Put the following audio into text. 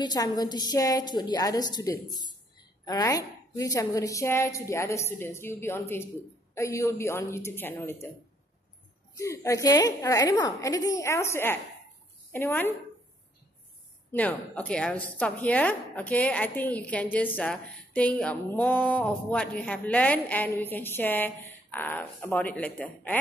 Which I'm going to share to the other students. All right, which I'm going to share to the other students. You'll be on Facebook. You'll be on YouTube channel later. Okay, all right, any more? Anything else to add? Anyone? No. Okay, I'll stop here. Okay, I think you can just think more of what you have learned and we can share about it later. All right?